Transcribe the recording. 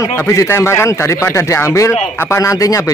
Habis ditembakkan daripada diambil, apa nantinya?